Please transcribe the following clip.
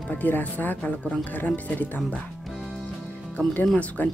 Lupa dirasa, kalau kurang garam bisa ditambah. Kemudian masukkan